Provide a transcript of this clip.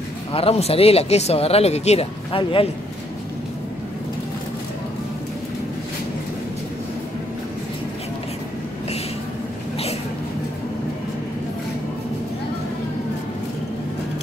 Agarrá mozzarella, queso, agarrá lo que quiera. Dale, dale.